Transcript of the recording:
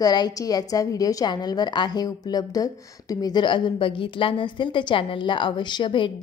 करायची याचा व्हिडिओ चॅनलवर आहे उपलब्ध. तुम्ही जर अजून बघितला नसेल तर चॅनलला अवश्य भेट.